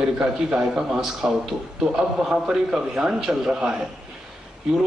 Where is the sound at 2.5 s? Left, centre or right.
Centre.